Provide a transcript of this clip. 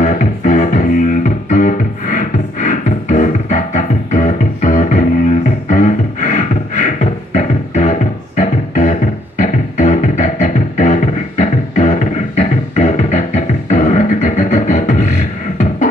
(no speech)